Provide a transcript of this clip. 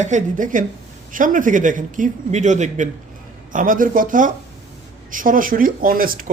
দেখাই দিই, দেখেন সামনে থেকে দেখেন কি ভিডিও দেখবেন। আমাদের কথা সরাসরি অনেস্ট।